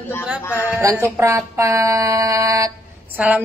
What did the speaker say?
Rantau Prapat. Salam.